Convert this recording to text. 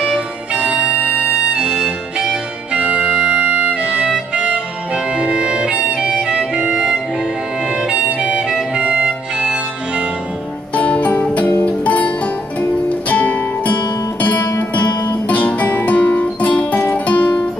(no speech)